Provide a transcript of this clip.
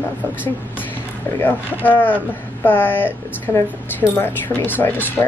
Not focusing. There we go. But it's kind of too much for me, so I just wear